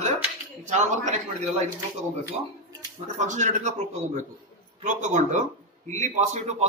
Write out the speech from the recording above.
ಈ channel 1 connect ಮಾಡಿದಿರಲ್ಲ, ಇದು probe ತಗೋಬೇಕು. ಮತ್ತೆ function generator probe ತಗೋಬೇಕು. ಪ್ರೋಬ್ ತಗೊಂಡು ಇಲ್ಲಿ ಪಾಸಿಟಿವ್ ಟು.